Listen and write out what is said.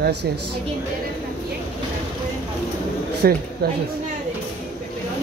Gracias. Hay enteras también y las pueden pasar. Sí, gracias. Hay una de pepperoni.